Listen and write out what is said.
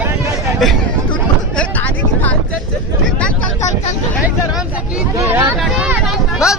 बस।